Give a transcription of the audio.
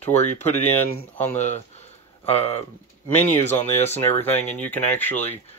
to where you put it in on the menus on this and everything, and you can actually